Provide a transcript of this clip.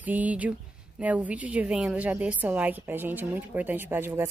Vídeo, né? O vídeo de venda, já deixa seu like pra gente, é muito importante pra divulgação.